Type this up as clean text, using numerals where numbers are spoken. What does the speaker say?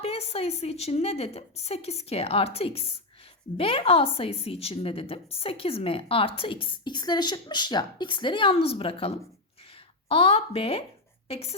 Sayısı için ne dedim? 8K artı X. BA sayısı için ne dedim? 8M artı X. X'ler eşitmiş ya. X'leri yalnız bırakalım. AB eksi